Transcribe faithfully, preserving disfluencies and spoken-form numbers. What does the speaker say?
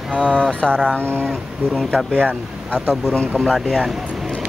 Uh, sarang burung cabean atau burung kemladean.